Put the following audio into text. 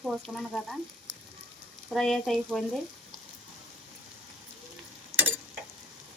పోసుకున్నాను కదా, ఫ్రై అయితే అయిపోయింది.